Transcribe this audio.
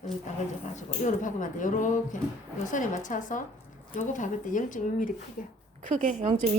여기 딱 얹어가지고 요를 박으면 안 돼. 요렇게 요 선에 맞춰서 요거 박을 때 0.2mm 크게. 크게 0.2.